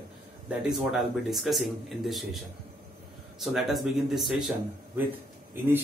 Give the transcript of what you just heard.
That is what I will be discussing in this session. So let us begin this session with initial.